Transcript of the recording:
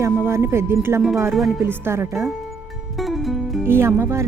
అమ్మవారిని పెద్దింట్లమ్మవారు అని పిలుస్తారట. ఈ అమ్మవారిని.